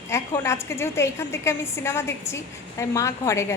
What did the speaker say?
এখন আজকে যেহেতু এইখান থেকে আমি সিনেমা দেখছি, তাই মা ঘরে গেল।